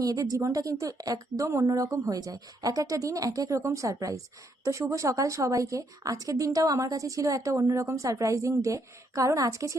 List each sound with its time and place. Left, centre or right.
0.0 s a woman's voice: right